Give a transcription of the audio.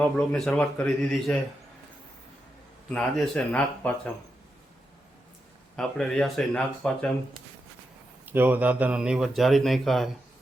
બ્લોગની શરૂઆત કરી દીધી છે અને આજે છે નાગપાંચમ. આપણે રહ્યા છે નાગપાંચમ. જો દાદાનો નિવત જારી નાખ્યા.